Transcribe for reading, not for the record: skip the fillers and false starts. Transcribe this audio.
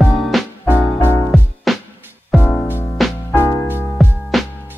(no speech)